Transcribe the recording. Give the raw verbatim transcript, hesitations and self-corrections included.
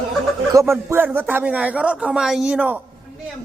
ก็มันเปื้อนก็ทำยังไง ก็รถเข้ามาอย่างนี้เนาะ